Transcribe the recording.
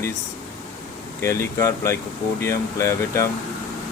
Kali carb, Lycopodium clavatum.